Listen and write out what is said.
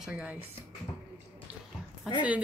Siya, guys. Kasi